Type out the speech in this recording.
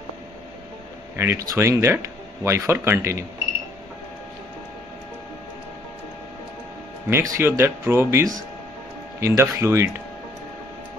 And it's showing that Y for continue. Make sure that probe is in the fluid.